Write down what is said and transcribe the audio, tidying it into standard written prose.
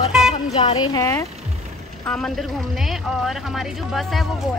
और अब हम जा रहे हैं मंदिर घूमने, और हमारी जो बस है वो।